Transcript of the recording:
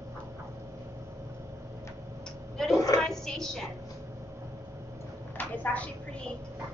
Notice my station. It's actually pretty.